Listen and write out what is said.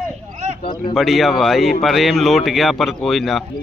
बढ़िया भाई, प्रेम लौट गया पर कोई ना।